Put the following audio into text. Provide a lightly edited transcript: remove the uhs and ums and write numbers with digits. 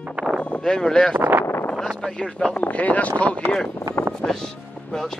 Then we're left. This bit here is built okay. This cog here is, well, it's